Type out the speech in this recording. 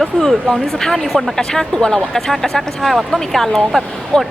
ก็คือลองนึกสภาพมีคนมากระชากตัวเราอะกระชากกระชากกระชากเราก็ต้องมีการร้องแบบอด